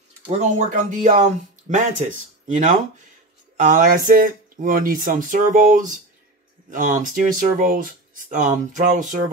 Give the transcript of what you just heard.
We're gonna work on the Mantis, you know? Like I said, we're gonna need some servos, steering servos, throttle servo.